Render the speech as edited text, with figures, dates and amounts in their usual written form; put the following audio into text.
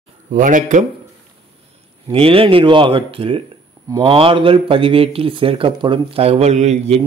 வணக்கம். நில நிர்வாகத்தில் மாறுதல் பதிவேட்டில் சேர்க்கப்படும் தகவல்கள்.